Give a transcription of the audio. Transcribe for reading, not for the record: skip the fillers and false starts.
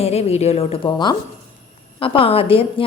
നേരെ വീഡിയോയിലോട്ട് പോവാം. അപ്പോൾ ആദ്യം ഞാൻ